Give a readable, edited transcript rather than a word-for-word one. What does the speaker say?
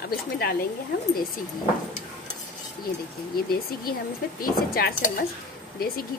अब इसमें डालेंगे हम देसी घी। ये देखिए, ये देसी घी हम इसमें 3 से 4 चम्मच देसी घी।